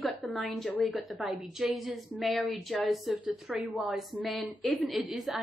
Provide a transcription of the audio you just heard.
Got the manger, we've got the baby Jesus, Mary, Joseph, the three wise men. Even it is